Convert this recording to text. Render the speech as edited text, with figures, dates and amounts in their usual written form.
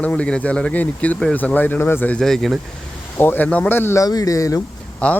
വിളിക്കുന്നത്. ചിലരൊക്കെ എനിക്കിത് പേഴ്സണലായിട്ടാണ് മെസ്സേജ് അയക്കണത്. നമ്മുടെ എല്ലാ വീഡിയോയിലും ആ.